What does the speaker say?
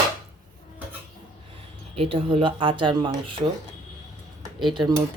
এটা হলো আচার মাংস, এটার মধ্যে।